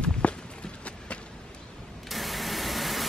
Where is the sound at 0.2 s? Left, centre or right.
Left.